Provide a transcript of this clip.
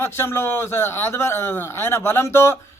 సమక్షంలో ఆయన బలంతో.